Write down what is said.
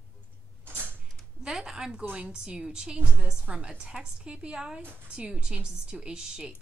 Then I'm going to change this from a text KPI to change this to a shape.